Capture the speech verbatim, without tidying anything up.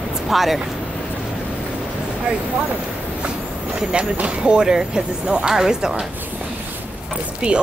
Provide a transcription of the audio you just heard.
It's Potter. Harry Potter. It can never be Porter because it's no R. Where's the R? It's P O.